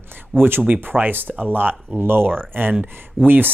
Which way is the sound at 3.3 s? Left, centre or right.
Right.